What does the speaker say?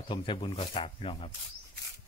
ต้มใส่บุญข้าวสากพี่น้องครับ